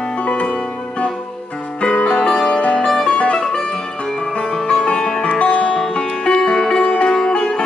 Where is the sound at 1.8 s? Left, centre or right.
Left.